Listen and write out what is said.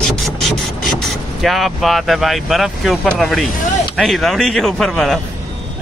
क्या बात है भाई, बर्फ के ऊपर रबड़ी, नहीं रबड़ी के ऊपर बर्फ।